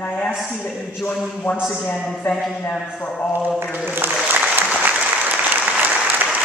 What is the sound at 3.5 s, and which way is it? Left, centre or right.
Speech, right.